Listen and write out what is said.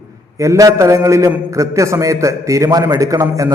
എല്ലാ തലങ്ങളിലും കൃത്യസമയത്ത് തീരുമാനമെടുക്കണം.